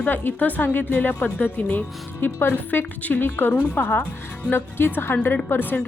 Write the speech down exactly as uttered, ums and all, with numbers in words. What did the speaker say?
इथं सांगितलेल्या पद्धतीने ही परफेक्ट चिली करून पहा, नक्कीच हंड्रेड पर्सेंट.